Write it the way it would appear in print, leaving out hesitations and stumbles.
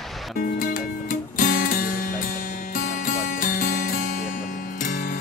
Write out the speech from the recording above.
Channel को subscribe कर लेना, वीडियो को लाइक कर देना, आपको व्हाट्सएप में शेयर कर देना।